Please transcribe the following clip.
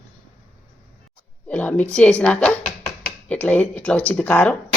ఇలా మిక్సీ వేసినాక ఇట్లా వచ్చింది కారం.